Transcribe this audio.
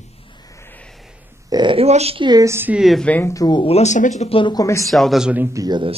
Eu acho que esse evento, o lançamento do plano comercial das Olimpíadas.